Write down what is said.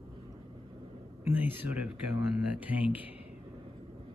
And they sort of go on the tank.